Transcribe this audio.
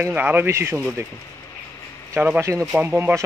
কিন্তু আরও বেশি সুন্দর। দেখুন চারপাশে কিন্তু পমপম বসা।